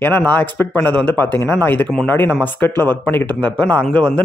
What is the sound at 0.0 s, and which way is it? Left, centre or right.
A man's voice, left.